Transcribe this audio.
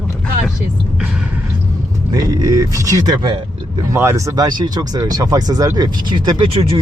Karşıyası. Ne? Fikirtepe Mahallesi. Ben şeyi çok severim. Şafak Sezer diyor ya, Fikirtepe çocuğu.